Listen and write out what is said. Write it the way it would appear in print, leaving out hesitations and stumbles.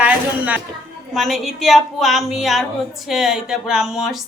আয়োজন না, মানে ইতি আপু, আমি আর হচ্ছে ইতি আপুর আম্মু আসছে।